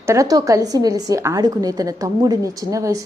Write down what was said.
తనతో కలిసిమెలిసి ఆడుకునే తన తమ్ముడిని చిన్న వయసు.